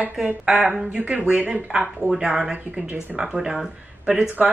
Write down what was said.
Jacket. You could wear them up or down, like you can dress them up or down, but it's got